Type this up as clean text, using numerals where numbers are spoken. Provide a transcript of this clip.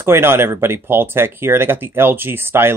What's going on, everybody? Paul Tech here, and I got the LG Stylo.